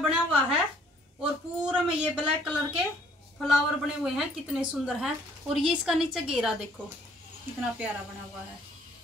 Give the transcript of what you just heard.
बना हुआ है और पूरा में ये ब्लैक कलर के फ्लावर बने हुए हैं, कितने सुंदर हैं। और ये इसका नीचे घेरा देखो कितना प्यारा बना हुआ है।